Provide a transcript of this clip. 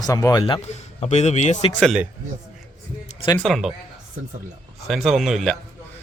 സംഭവമെല്ലാം. അപ്പോൾ ഇത് BS6 അല്ലേ? സെൻസർ ഉണ്ടോ? സെൻസറില്ല. സെൻസർ ഒന്നുമില്ല.